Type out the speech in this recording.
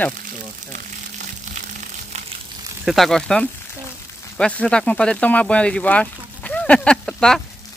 Você tá gostando? Parece que você tá com vontade de tomar banho ali debaixo. Tá?